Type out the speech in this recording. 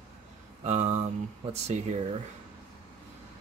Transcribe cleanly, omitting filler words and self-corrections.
Let's see here.